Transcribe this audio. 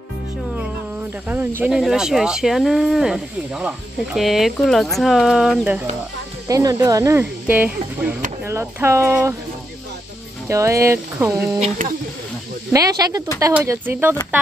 Đã có lần chuyện này đua sửa xe nè. Chị cứ lọt cho được tên nó đùa nè, chị nó lọt thâu cho em không mẹ sáng cái tụi tay hồi cho chỉ đâu ta.